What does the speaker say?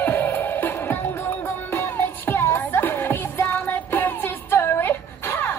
난 궁금해 미치겠어. 이 다음에 펼칠 story.